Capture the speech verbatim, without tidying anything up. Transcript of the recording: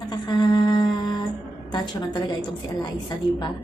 Nakaka-touch naman talaga itong si Eliza, di ba?